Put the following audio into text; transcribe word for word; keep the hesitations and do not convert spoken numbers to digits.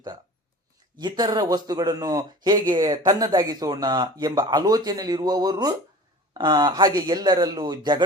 ಇತರರ ವಸ್ತುಗಳನ್ನು ಹೇಗೆ ತನ್ನದಾಗಿಸೋಣ ಎಂಬ ಆಲೋಚನೆಯಲ್ಲಿರುವವರು, ಆ, ಹಾಗೆ ಎಲ್ಲರಲ್ಲೂ ಜಗಳ.